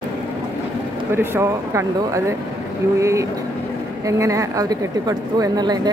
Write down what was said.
ഒരു ഷോ കണ്ടു. അത് UAE എങ്ങനെ അവർ കെട്ടിപ്പടുത്തു എന്നുള്ളതിന്റെ.